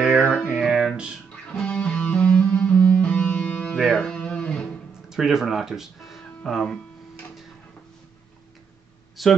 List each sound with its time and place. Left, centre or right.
0.2 s music: left
0.7 s music: centre
1.3 s music: centre
3.7 s music: centre
4.0 s guitar: centre
5.1 s speech: centre
9.2 s speech: centre